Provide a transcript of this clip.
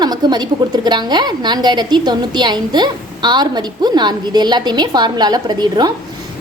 நமக்கு மதிப்பு கொடுத்துருக்குறாங்க 4095, ஆர் மதிப்பு 4. இது எல்லாத்தையுமே ஃபார்முலாவில் பிரதிடுறோம்.